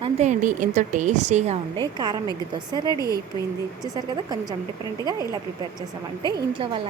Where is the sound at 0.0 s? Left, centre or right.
Right.